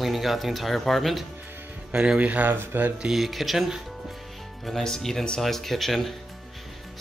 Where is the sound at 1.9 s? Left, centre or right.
Right.